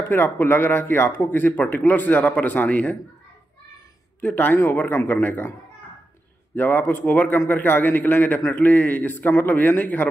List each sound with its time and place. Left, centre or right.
0.1 s speech: left
4.2 s speech: left
6.5 s speech: left